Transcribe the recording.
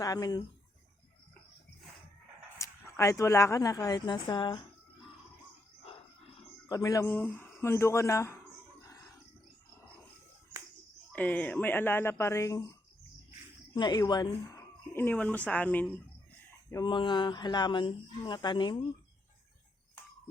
Sa amin. Kahit wala ka na, kahit nasa kabilang mundo ka na, eh, may alaala pa rin naiwan, iniwan mo sa amin. Yung mga halaman, mga tanim.